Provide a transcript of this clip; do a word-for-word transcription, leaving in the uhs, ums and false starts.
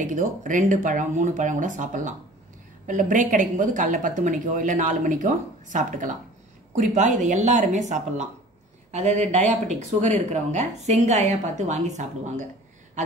கிடைக்குதோ ரெண்டு பழம் மூணு பழம் கூட சாப்பிட்லாம். இல்லை பிரேக் கிடைக்கும்போது காலைல பத்து மணிக்கோ இல்லை நாலு மணிக்கோ சாப்பிட்டுக்கலாம். குறிப்பாக இதை எல்லாருமே சாப்பிட்லாம். அதாவது டயாபெட்டிக் சுகர் இருக்கிறவங்க செங்காயாக பார்த்து வாங்கி சாப்பிடுவாங்க.